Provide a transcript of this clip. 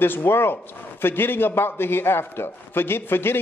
This world, forgetting about the hereafter, forgetting.